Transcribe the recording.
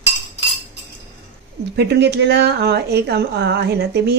फेटून घेतलेलं एक आहे ना ते मी.